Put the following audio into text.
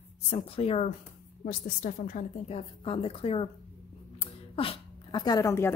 Some clear, what's the stuff I'm trying to think of? The clear, oh, I've got it on the other.